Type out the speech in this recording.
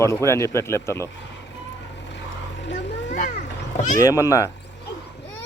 అనుకుని అని చెప్పి ఎట్లా చెప్తాను ఏమన్నా.